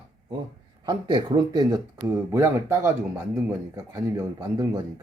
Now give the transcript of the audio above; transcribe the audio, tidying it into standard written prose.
한때 그런 때 이제 그 모양을 따가지고 만든 거니까, 관이명을 만든 거니까.